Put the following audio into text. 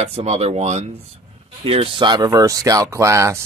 Got some other ones. Here's Cyberverse Scout Class.